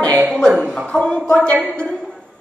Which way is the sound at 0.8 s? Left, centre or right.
Left.